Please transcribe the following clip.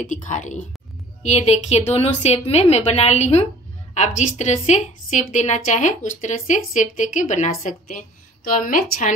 दिखा रही हूँ। ये देखिए दोनों शेप में मैं बना ली हूँ। आप जिस तरह से शेप देना चाहें उस तरह से शेप दे के बना सकते हैं। तो अब मैं छान।